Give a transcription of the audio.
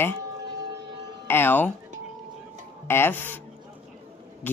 L F.